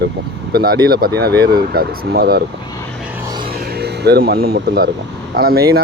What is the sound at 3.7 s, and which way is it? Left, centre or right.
Speech, right.